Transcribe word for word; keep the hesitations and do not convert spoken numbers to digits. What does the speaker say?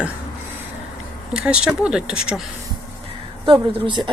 Нехай ще будуть, то що. Добре, друзі.